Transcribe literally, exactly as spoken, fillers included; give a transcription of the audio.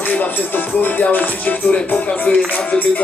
Chyba przez to skurwiałe życie, które pokazuje nam, że tylko